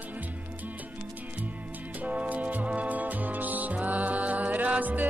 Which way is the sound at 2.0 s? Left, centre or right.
Right.